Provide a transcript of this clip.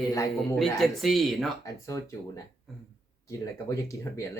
หลายกว่าหมู่นะ รีเจนซี่เนาะ อันโซจูนะ กินแล้วก็บ่อยากกินฮอดเบียร์เลย